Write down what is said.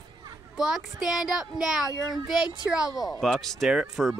Buck, stand up now. You're in big trouble. Buck, stare at Furbo.